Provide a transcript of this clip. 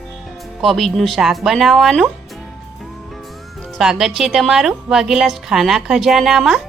કોબીજનું શાક બનાવવાનું. સ્વાગત છે તમારું વાઘેલા ખાના ખજાનામાં.